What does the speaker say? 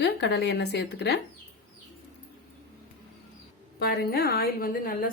கடலை எண்ணெய் சேர்த்துக்கிறேன். பாருங்க, ஆயில் வந்து நல்லா